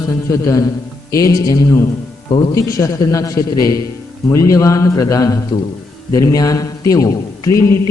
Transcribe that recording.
સંશોધન એ જ એમનું ભૌતિકશાસ્ત્રના ક્ષેત્રે મૂલ્યવાન પ્રદાન હતું. દરમિયાન તેઓ ટ્રિનિટી.